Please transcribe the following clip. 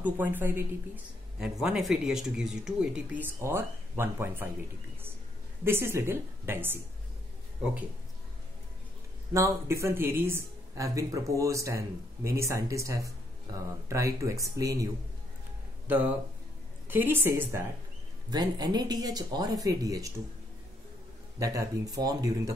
2.5 ATPs, and 1 FADH2 gives you 2 ATPs or 1.5 ATPs. This is little dicey. Okay. Now, different theories have been proposed and many scientists have tried to explain you. The theory says that when NADH or FADH2 that are being formed during the